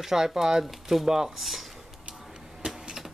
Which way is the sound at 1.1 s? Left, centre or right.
Centre.